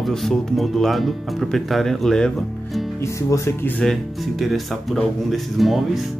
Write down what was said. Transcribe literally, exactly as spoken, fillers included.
Móvel solto modulado, a proprietária leva. E se você quiser se interessar por algum desses móveis,